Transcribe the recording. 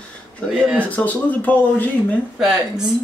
So yeah, so salute to Polo G, man. Facts.